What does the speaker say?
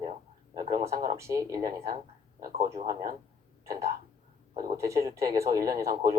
그런 거 상관없이 1년 이상 거주하면 된다. 그리고 대체주택에서 1년 이상 거주.